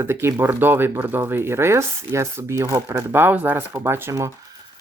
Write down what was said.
Такий бордовий ірис. Я собі його придбав. Зараз побачимо.